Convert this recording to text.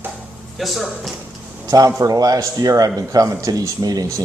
Yes, sir. Tom, for the last year, I've been coming to these meetings.